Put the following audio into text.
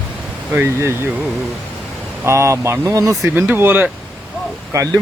അയ്യോ, ആ മണ്ണ് വന്ന് സിമെന്റ് പോലെ കല്ലും.